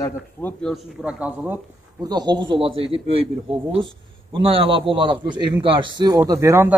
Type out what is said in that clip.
Nəzərdə tutulub. Görürsünüz, bura qazılıb. Burada hovuz olacaqdı, böyük bir hovuz. Bundan əlavə olaraq görürsünüz, evin qarşısı, orada veranda.